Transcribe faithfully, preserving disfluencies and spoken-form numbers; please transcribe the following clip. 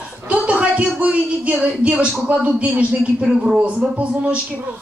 Тот, кто хотел бы увидеть девочку, кладут денежные кипюры в розовые ползуночки.